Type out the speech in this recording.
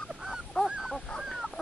(no speech)